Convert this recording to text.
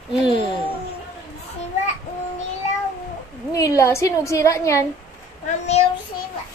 Sira nila. Nila, sino sira niyan? Mami yung sira.